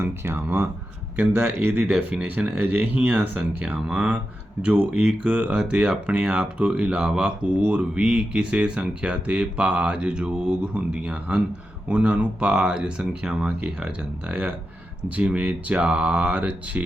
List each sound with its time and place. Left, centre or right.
0.0 s speech: right